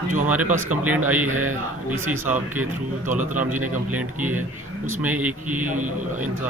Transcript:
जो हमारे पास कंप्लेंट आई है डीसी साहब के थ्रू, दौलत राम जी ने कंप्लेंट की है, उसमें एक ही इंसान।